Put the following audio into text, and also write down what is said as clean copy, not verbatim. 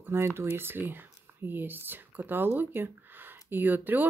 Найду, если есть в каталоге. Ее трешь.